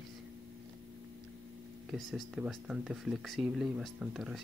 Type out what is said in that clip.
Que es bastante flexible y bastante resistente.